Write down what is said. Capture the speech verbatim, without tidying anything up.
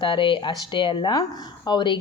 ಅಷ್ಟೇ ಅಲ್ಲ, ಅವರಿಗೆ.